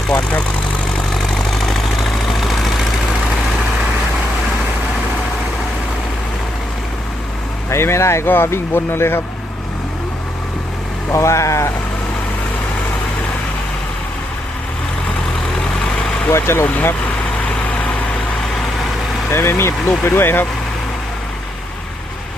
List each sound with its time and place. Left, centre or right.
0.1 s speech: left
0.9 s vehicle: centre
7.7 s speech: left
8.3 s speech: left
11.1 s speech: left
16.3 s speech: left
19.3 s speech: left